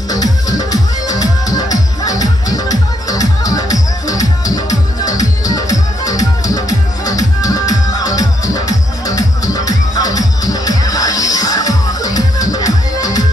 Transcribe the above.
(no speech)